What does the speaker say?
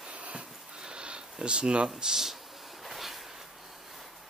It's nuts.